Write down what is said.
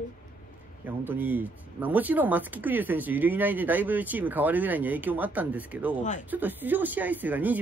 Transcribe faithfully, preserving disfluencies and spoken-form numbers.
いや本当にいい。まあ、もちろん松木玖生選手いるいないでだいぶチーム変わるぐらいに影響もあったんですけど、はい、ちょっと出場試合数がにじゅう